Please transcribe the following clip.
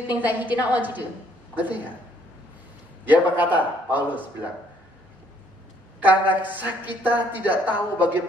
Things that he did not want to do. Ngerti nggak? Dia berkata, Paulus bilang, karena kita tidak tahu bagaimana.